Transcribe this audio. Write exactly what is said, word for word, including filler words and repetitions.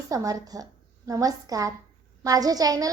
समर्थ. नमस्कार. माझ्या चॅनल.